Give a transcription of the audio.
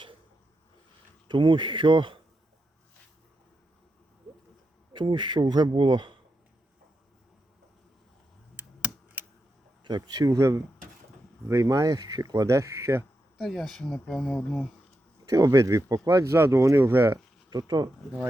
Тому що вже було. Так, ці вже виймаєш чи кладеш ще. Та я ще, напевно, одну. Ти обидві покладь ззаду, вони вже то. Давай.